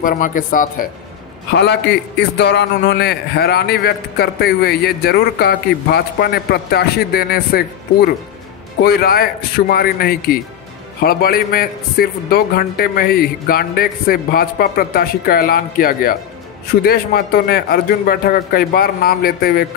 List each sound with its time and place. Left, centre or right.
0.0 s a man's voice: left
1.5 s a man's voice: left